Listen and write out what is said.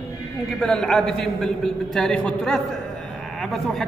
من قبل العابثين بالتاريخ والتراث عبثوا.